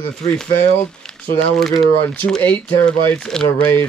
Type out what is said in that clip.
The 3 failed, so now we're going to run 2 8 terabytes in a RAID.